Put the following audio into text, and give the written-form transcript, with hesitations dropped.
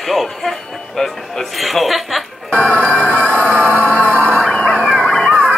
Go. Let's go.